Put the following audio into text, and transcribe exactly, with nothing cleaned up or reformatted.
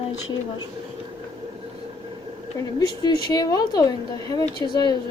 Şey var. Böyle bir sürü şey var da oyunda. Hemen ceza yazıyor.